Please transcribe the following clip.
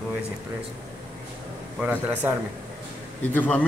Dos veces preso por atrasarme. ¿Y tu familia?